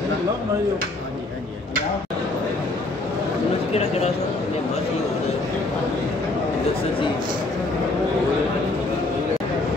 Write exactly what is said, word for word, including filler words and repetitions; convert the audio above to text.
हाँ जी हाँ जी। उन्होंने केड़ा केड़ा सर? मैं मर्जी और।